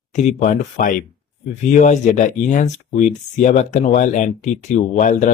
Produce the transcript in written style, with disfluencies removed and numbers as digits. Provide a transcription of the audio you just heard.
3.5। V wash যেটা enhanced with sea buckthorn oil and tea tree oil দ্বারা।